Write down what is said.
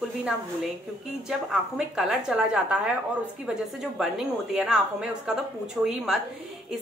भी ना भूलें, क्योंकि जब आंखों में कलर चला जाता है और उसकी वजह से जो बर्निंग होती है ना आंखों में, उसका तो पूछो ही मत।